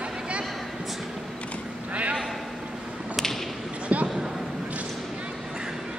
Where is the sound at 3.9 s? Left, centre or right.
Right.